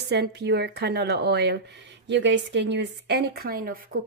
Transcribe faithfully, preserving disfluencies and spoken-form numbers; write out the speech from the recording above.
Pure canola oil. You guys can use any kind of cooking.